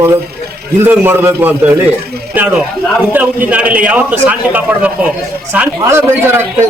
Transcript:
ಇಲ್ದಂಗೆ ಮಾಡಬೇಕು ಅಂತ ಹೇಳಿ. ನಾಡು ಬುದ್ಧ ಹುಟ್ಟಿದ ನಾಡಲ್ಲಿ ಯಾವತ್ತು ಶಾಂತಿ ಕಾಪಾಡಬೇಕು, ಶಾಂತಿ. ಬಹಳ ಬೇಜಾರಾಗ್ತಾ.